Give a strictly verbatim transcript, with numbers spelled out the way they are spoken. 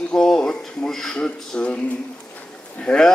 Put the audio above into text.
Gott muss schützen. Herr.